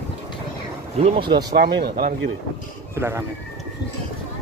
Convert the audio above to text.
Dulu emang sudah serame ini kanan kiri. Sudah ramai.